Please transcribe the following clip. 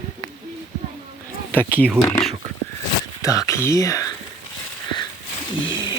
Такий горішок. Так, є. Є.